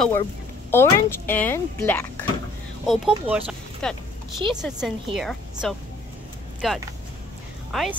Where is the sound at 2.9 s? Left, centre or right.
Centre.